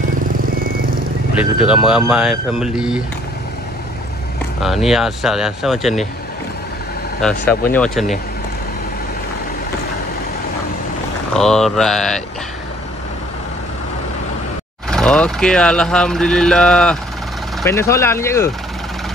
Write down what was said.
Boleh duduk ramai-ramai, family. Ha, ni yang asal macam ni. Yang asal punya macam ni. Alright. Okey, alhamdulillah. Panel solar ni cikgu.